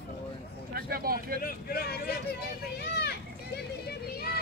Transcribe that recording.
Check that ball, kid. Get up, get up, get up.